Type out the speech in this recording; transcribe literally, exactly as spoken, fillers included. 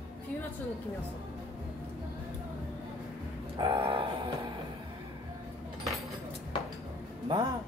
비비 맞추는 느낌이었어. 아. 마.